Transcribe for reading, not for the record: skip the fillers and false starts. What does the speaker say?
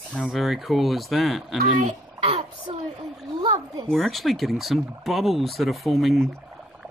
How very cool is that? And then I absolutely love this. We're actually getting some bubbles that are forming.